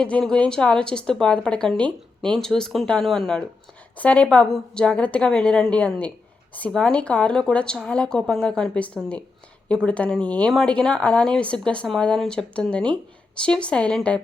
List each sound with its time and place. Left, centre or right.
0.0 s a woman's voice: centre
3.9 s a woman's voice: centre